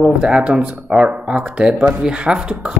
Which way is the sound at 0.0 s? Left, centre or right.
Centre.